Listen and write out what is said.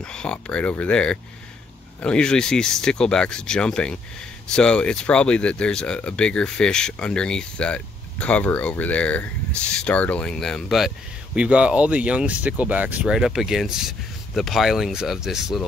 Hop right over there. I don't usually see sticklebacks jumping, so it's probably that there's a bigger fish underneath that cover over there startling them. But we've got all the young sticklebacks right up against the pilings of this little